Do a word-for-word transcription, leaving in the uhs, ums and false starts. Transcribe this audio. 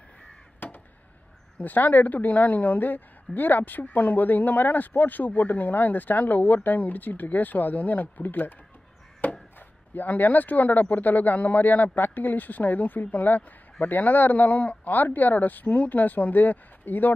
இந்த ஸ்டாண்டை எடுத்துட்டிங்கன்னா நீங்கள் வந்து கீர் அப் ஷிஃப்ட் பண்ணும்போது இந்த மாதிரியான ஸ்போர்ட்ஸ் ஷூ போட்டிருந்தீங்கன்னா இந்த ஸ்டாண்டில் ஒவ்வொரு டைம் இடிச்சிட்டு இருக்கு. ஸோ அது வந்து எனக்கு பிடிக்கல. அந்த என்எஸ் டூ ஹண்ட்ரடை பொறுத்தளவுக்கு அந்த மாதிரியான ப்ராக்டிக்கல் இஷ்யூஸ் நான் எதுவும் ஃபீல் பண்ணல. பட் என்னதான் இருந்தாலும் ஆர்டிஆரோட ஸ்மூத்னஸ் வந்து இதோட.